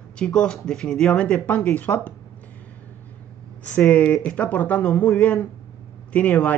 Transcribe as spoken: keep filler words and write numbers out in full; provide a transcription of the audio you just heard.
Chicos, definitivamente PancakeSwap se está portando muy bien. Tiene varias.